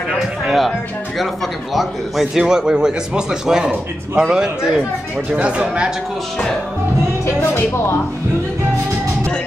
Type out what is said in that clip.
Yeah. You gotta fucking vlog this. Wait, do what? Wait, wait. It's supposed to glow. Oh, really? Dude, we're doing it. That's some magical shit. Take the label off.